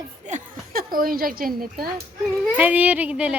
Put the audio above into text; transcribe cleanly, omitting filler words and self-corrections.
Oyuncak cenneti. Ha? Hadi yürü gidelim.